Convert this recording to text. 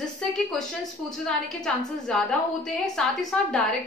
जिससे कि क्वेश्चंस पूछे जाने के चांसेस ज्यादा होते हैं। साथ ही साथ डायरेक्ट।